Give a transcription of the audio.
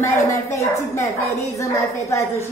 M ale, m al fè etid, m al fè dezan, m al fè twazan.